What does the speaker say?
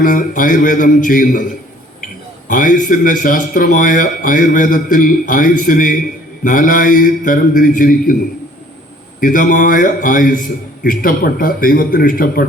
ആയുർവേദം ചെയ്യുന്നത്. ആയുസ്സിൻ്റെ ശാസ്ത്രമായ ആയുർവേദത്തിൽ ആയുസ്സിനെ നാലായി തരംതിരിച്ചിരിക്കുന്നു. ഹിതമായ ആയുസ്, ഇഷ്ടപ്പെട്ട, ദൈവത്തിന് ഇഷ്ടപ്പെട്ട.